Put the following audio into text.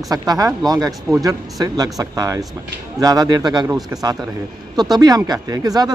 सकता है, long exposure से लग सकता है इसमें, ज़्यादा देर तक अगर उसके साथ रहे तो तभी हम कहते हैं कि ज़्यादा।